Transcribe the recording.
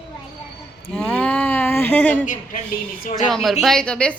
હા. કેમ ઠંડીની સોડા જો અમાર ભાઈ તો બેસી.